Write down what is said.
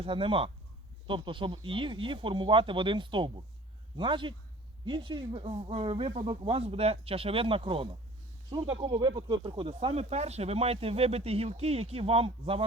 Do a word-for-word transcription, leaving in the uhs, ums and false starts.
Нема. Тобто, щоб її, її формувати в один стовбур. Значить, інший в- в- випадок у вас буде чашевидна крона. Що в такому випадку ви приходите? Саме перше, ви маєте вибити гілки, які вам заважають.